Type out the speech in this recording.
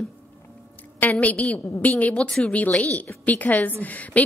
And maybe being able to relate, because maybe